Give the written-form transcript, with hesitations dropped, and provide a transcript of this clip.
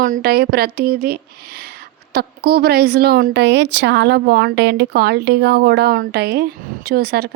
ఉంటాయి. ప్రతిదీ తక్కువ ప్రైస్లో ఉంటాయి, చాలా బాగుంటాయండి, క్వాలిటీగా కూడా ఉంటాయి. చూసారు.